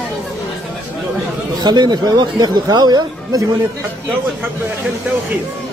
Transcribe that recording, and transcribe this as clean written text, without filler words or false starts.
خلينا شوي وقت ناخذ قهوة نجموا. تحب تو، تحب خلي تو خير.